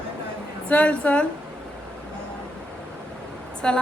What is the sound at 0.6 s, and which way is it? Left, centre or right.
Speech, centre.